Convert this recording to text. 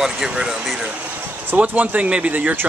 Want to get rid of a leader. So what's one thing maybe that you're trying